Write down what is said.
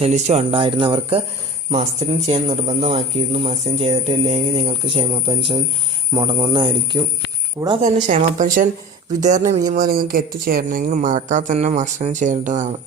List ഉണ്ടായിരുന്നവർക്ക് mustering ചെയ്യാൻ നിർബന്ധമാക്കിയിരുന്നു. Mustering ചെയ്തിട്ടില്ലെങ്കിൽ നിങ്ങൾക്ക് ക്ഷേമ പെൻഷൻ മുടങ്ങുന്നതായിരിക്കും. കൂടാതെ തന്നെ ക്ഷേമ പെൻഷൻ വിതരണം ഇനി മുതൽ നിങ്ങൾക്ക് എത്തിച്ചേരണമെങ്കിൽ മറക്കാതെ തന്നെ മസ്റ്ററിങ് ചെയ്യേണ്ടതാണ്.